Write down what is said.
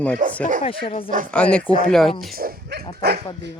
Та хай ще розростається, а не куплять. А там подивимося.